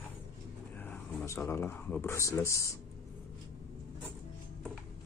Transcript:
Ya nggak masalah lah, nggak brushless.